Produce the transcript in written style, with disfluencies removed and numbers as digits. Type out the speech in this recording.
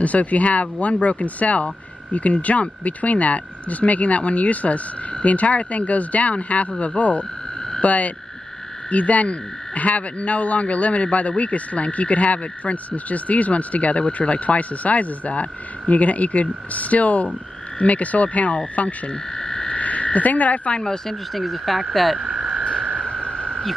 And so if you have one broken cell, you can jump between that, just making that one useless. The entire thing goes down half of a volt, but you then have it no longer limited by the weakest link. You could have it, for instance, just these ones together, which are like twice the size as that. You could still make a solar panel function. The thing that I find most interesting is the fact that you